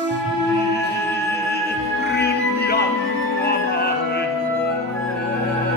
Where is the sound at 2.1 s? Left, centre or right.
Left.